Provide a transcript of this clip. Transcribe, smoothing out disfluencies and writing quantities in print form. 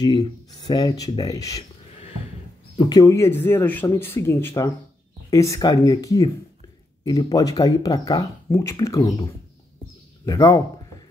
De 7, 10. O que eu ia dizer era justamente o seguinte, tá? Esse carinha aqui, ele pode cair para cá multiplicando. Legal?